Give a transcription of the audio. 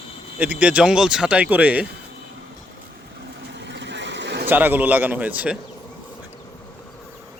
এদিক দিয়ে জঙ্গল ছাঁটাই করে চারাগুলো লাগানো হয়েছে।